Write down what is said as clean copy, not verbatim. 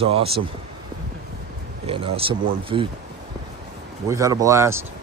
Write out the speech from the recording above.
Awesome. And some warm food. We've had a blast.